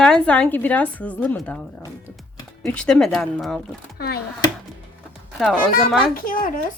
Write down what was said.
Sen sanki biraz hızlı mı davrandın? 3 demeden mi aldın? Hayır. Tamam, o zaman Bakıyoruz.